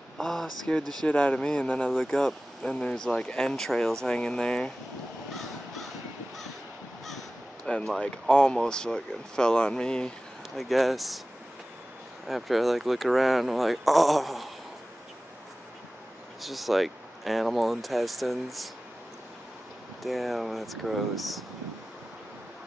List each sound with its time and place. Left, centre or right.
0.2 s speech: centre
1.0 s speech: centre
1.9 s speech: centre
7.6 s speech: centre
10.5 s speech: centre
12.3 s speech: centre
16.3 s speech: centre
20.0 s speech: centre